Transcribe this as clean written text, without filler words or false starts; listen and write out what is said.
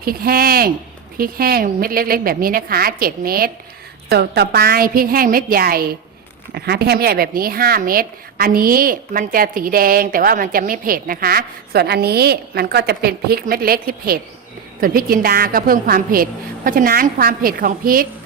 พริกแห้งพริกแห้งเม็ดเล็ก ๆ แบบนี้นะคะ7เม็ด ต่อไปพริกแห้งเม็ดใหญ่ นะคะพริกแห้งเม็ดใหญ่แบบนี้5เม็ดอันนี้มันจะสีแดงแต่ว่ามันจะไม่เผ็ดนะคะ ส่วนอันนี้มันก็จะเป็นพริกเม็ดเล็กที่เผ็ด ส่วนพริกจินดาก็เพิ่มความเผ็ด เพราะฉะนั้นความเผ็ดของพริก